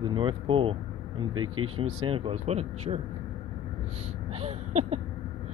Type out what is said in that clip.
The North Pole on vacation with Santa Claus. What a jerk.